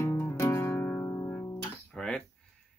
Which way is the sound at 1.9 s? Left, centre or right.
Centre.